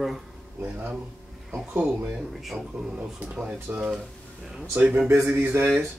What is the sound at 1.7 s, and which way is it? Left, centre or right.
Speech, right.